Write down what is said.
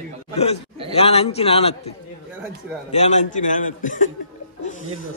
ಯಾನ್ ಅಂಚಿ ನಾನತ್ತು, ಯಾನ್ ಅಂಚಿ ನಾನತ್ತು.